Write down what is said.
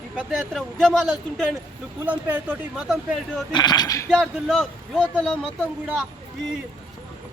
ఈ పెద్ద ఎత్తున ఉద్యమాలు వస్తుంటే నువ్వు కులం పేరుతోటి, మతం పేరుతోటి విద్యార్థుల్లో, యువతలో మొత్తం కూడా ఈ.